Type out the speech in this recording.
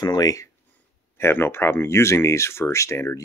Definitely have no problem using these for standard